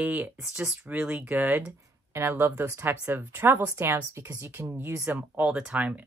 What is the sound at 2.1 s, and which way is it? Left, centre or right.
Speech, right.